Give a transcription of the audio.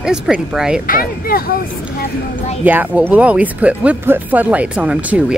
It's pretty bright. But and the house have no lights. Yeah, well, we'll always put floodlights on them too. We